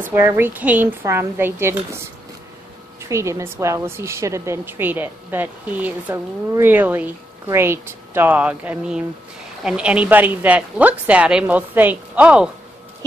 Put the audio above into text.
Wherever he came from, they didn't treat him as well as he should have been treated. But he is a really great dog. I mean, and anybody that looks at him will think, oh,